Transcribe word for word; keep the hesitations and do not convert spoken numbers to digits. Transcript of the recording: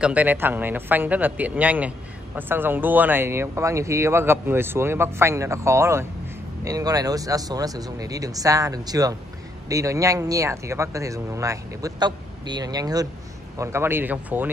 Cầm tay lái thẳng này nó phanh rất là tiện nhanh này. Còn sang dòng đua này thì các bác nhiều khi các bác gập người xuống thì bác phanh nó đã khó rồi. Nên con này nó đa số là sử dụng để đi đường xa, đường trường, đi nó nhanh nhẹ thì các bác có thể dùng dòng này để bứt tốc đi nó nhanh hơn. Còn các bác đi được trong phố.